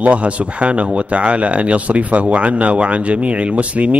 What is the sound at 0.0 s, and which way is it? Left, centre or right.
Speech, right.